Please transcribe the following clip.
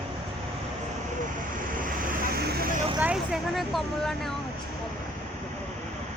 তো গাইস, এখানে কমলা নেওয়া হচ্ছে, কমলা।